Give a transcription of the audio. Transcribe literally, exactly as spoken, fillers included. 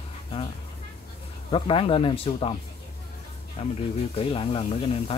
Đó. Rất đáng để anh em sưu tầm. Để mình review kỹ lại một lần nữa cho anh em thấy.